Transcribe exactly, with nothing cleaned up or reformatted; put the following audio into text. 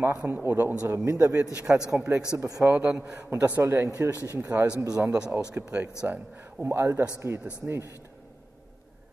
Machen oder unsere Minderwertigkeitskomplexe befördern. Und das soll ja in kirchlichen Kreisen besonders ausgeprägt sein. Um all das geht es nicht.